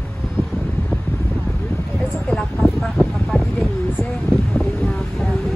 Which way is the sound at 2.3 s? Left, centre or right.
Centre.